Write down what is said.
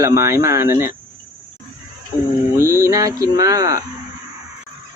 ลไม้มานะเนี่ย อุ้ยน่ากินมากอะ